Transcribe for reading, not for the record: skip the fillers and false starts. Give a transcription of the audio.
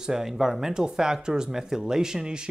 Environmental factors, methylation issues.